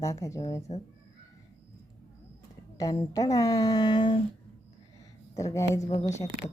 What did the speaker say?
दाखायच्या वेळेसच. टनटडा. तर गाईज, बघू शकता.